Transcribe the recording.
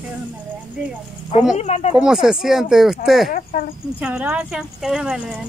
Dios me lo bendiga. ¿Cómo se siente usted? Muchas gracias, que Dios me lo bendiga.